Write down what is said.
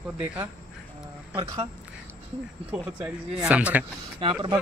को देखा, परखा, बहुत सारी चीज़ें यहाँ पर।